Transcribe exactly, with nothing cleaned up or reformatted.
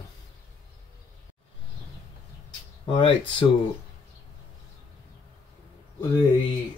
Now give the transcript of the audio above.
Alright, so the